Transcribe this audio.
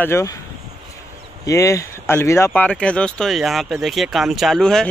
जो ये अलविदा पार्क है दोस्तों, यहाँ पे देखिए काम चालू है।